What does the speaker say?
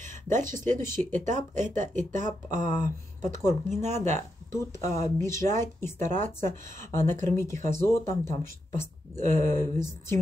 Дальше следующий этап – это этап подкормки. Не надо тут бежать и стараться накормить их азотом, там,